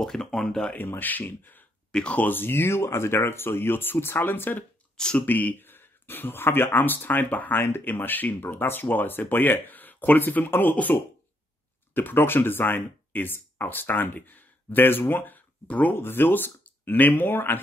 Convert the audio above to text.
Working under a machine, because you as a director, you're too talented to have your arms tied behind a machine, bro. That's what I said. But yeah, quality film. And also, the production design is outstanding. There's one, bro, those Namor and